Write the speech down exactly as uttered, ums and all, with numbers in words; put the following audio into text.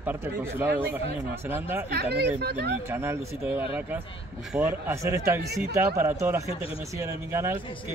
Parte del Consulado de Boca Juniors Nueva Zelanda y también de, de mi canal Lucito de Barracas por hacer esta visita para toda la gente que me sigue en mi canal. Que